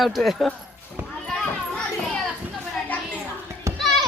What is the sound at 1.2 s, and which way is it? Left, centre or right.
Children playing, centre.